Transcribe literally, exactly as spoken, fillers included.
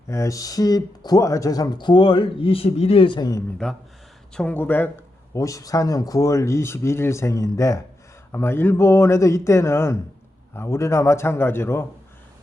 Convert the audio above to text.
십구, 아, 죄송합니다. 구월 이십일일 생입니다. 천구백오십사 년 구월 이십일일 생인데 아마 일본에도 이때는 우리나 마찬가지로.